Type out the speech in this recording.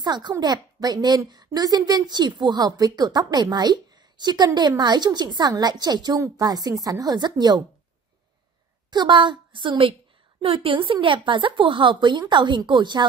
Sảng không đẹp, vậy nên nữ diễn viên chỉ phù hợp với kiểu tóc để mái. Chỉ cần để mái trông Trịnh Sảng lại trẻ trung và xinh xắn hơn rất nhiều. Thứ ba, Dương Mịch, nổi tiếng xinh đẹp và rất phù hợp với những tạo hình cổ trang.